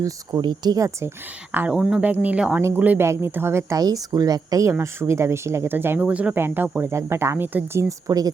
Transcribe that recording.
Use করি, ঠিক আছে। আর অন্য ব্যাগ নিলে অনেকগুলোই ব্যাগ নিতে হবে, তাই স্কুল ব্যাগটাই আমার সুবিধা বেশি লাগে। তো জামাইবাবু বলছিলো প্যান্টটাও পরে দেখ, বাট আমি তো জিন্স পরে গেছি।